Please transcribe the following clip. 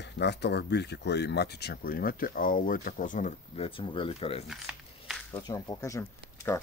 Nastavak biljke matične koju imate, a ovo je takozvana, recimo, velika reznica. Sad ću vam pokažem kako.